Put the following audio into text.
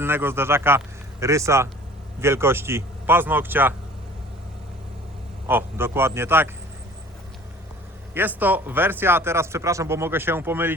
Tylnego zderzaka rysa wielkości paznokcia. O, dokładnie tak. Jest to wersja, teraz przepraszam, bo mogę się pomylić.